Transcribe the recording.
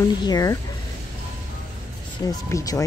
Here. This is Bejoy.